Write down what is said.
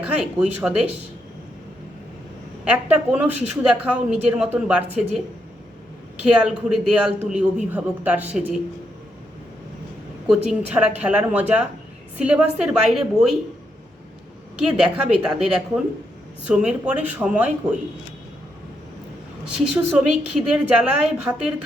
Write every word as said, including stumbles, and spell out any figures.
দেখায় কই স্বদেশ? একটা কোনো শিশু দেখাও নিজের মতন বাড়ছে যে, খেয়াল ঘুরে দেয়াল তুলি অভিভাবক তার সেজে। কোচিং ছাড়া খেলার মজা, সিলেবাসের বাইরে বই, কে দেখাবে তাদের এখন শ্রমের পরে সময় কই? শিশু শ্রমিক খিদের জ্বালায় ভাতের।